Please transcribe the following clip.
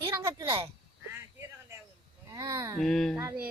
ஸ்ரீரங்கத்தில். ம்.